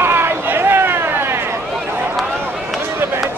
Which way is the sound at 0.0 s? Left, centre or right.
Right.